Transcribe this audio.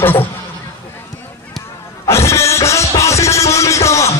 और इसी में गलत पास की बॉल मिलता हुआ।